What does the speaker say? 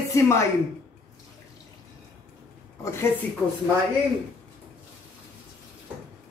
חצי מים. עוד חצי כוס מים.